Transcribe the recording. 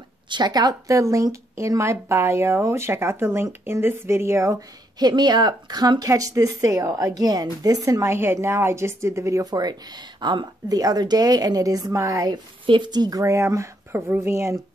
Check out the link in my bio. Check out the link in this video. Hit me up. Come catch this sale. Again, this in my head now. I just did the video for it the other day, and it is my 50-gram Peruvian.